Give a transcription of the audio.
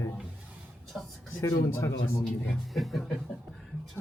새로운 차가 왔습니다.